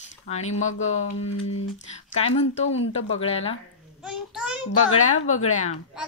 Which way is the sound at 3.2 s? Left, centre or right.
Centre.